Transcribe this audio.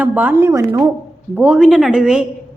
ಬಾಲ್ಯವನ್ನು ಗೋವಿನ ನಡುವೆ.